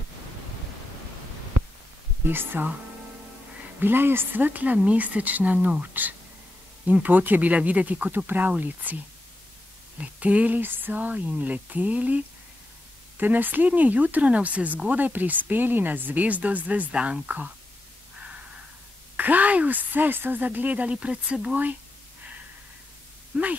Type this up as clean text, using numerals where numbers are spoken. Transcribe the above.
So. Bila je svetla mesečna noč in pot je bila videti kot v pravljici. Leteli so in leteli, ter naslednje jutro navsezgodaj prispeli na zvezdo Zvezdanko. Kaj vse so zagledali pred seboj?